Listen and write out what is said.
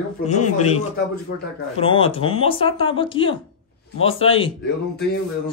Não brinca. Uma tábua de cortar carne. Pronto, vamos mostrar a tábua aqui, ó. Mostra aí. Eu não tenho.